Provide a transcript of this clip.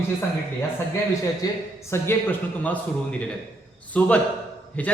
विषय सांगितले, या सगळ्या विषयाचे सगळे प्रश्न तुम्हाला सोडवून दिलेले आहेत. सोबत ह्याच्या.